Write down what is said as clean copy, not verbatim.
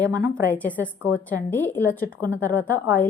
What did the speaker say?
మనం ఫ్రై చేసేసుకోవచ్చండి. ఇలా చుట్టుకున్న తర్వాత ఆయిల్.